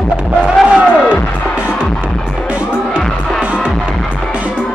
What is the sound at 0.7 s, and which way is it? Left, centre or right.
Music, right.